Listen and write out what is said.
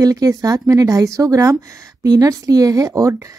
तिल के साथ मैंने 250 ग्राम पीनट्स लिए हैं और